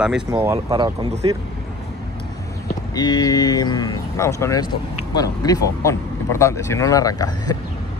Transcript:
Ahora mismo para conducir. Y vamos con esto. Bueno, grifo, on, importante, si no, no arranca.